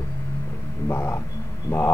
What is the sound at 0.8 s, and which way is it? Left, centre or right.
Speech, left.